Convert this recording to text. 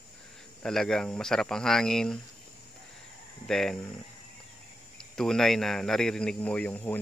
Talagang masarap ang hangin. Then tunay na naririnig mo yung huni.